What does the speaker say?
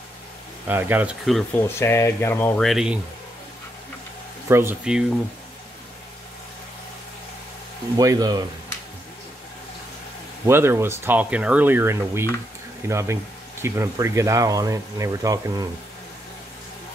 Got us a cooler full of shad, got them all ready. Froze a few. The way the weather was talking earlier in the week, you know, I've been keeping a pretty good eye on it, and they were talking